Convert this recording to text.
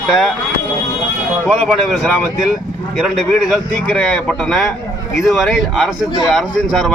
சோழபாண்டியபுரம் கிராமத்தில் 2 வீடுகள் தீக்கிரையாகப்பட்டன. இதுவரை அரசின் சார்பாக.